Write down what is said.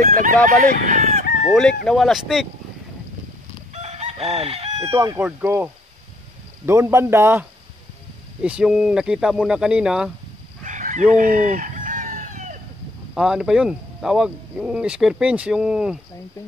Nagbabalik. Bulik na wala stick. Yan. Ito ang cord ko. Doon banda is yung nakita mo na kanina, yung ano pa yun? Tawag, yung square pins, yung